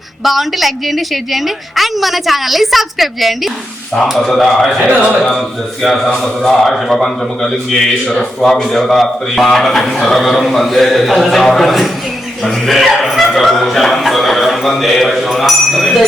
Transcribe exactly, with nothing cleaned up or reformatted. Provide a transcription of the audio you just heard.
బాగుంటే లైక్ చేయండి, షేర్ చేయండి అండ్ మన ఛానల్ని సబ్స్క్రైబ్ చేయండి. సాంబ సదా శివ సాంబ సదా శివ పంచముఖలింగేశ్వర స్వామి దేవతాత్రి సరగరం వందే జగన్నాథం వందే భూషణం సరగరం వందే.